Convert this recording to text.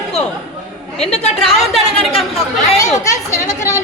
ఎందుకంటే రావద్దు అనడానికి ఆమె హక్కు లేదు. ఒక సేవకురాలు.